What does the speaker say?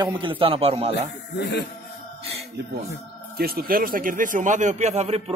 Έχουμε και λεφτά να πάρουμε άλλα. Λοιπόν, και στο τέλος θα κερδίσει η ομάδα η οποία θα βρει.